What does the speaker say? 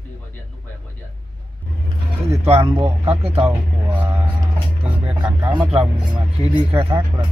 Đi gọi điện, lúc về gọi điện. Thế thì toàn bộ các cái tàu của từ về cảng cá Mắt Rồng mà khi đi khai thác là.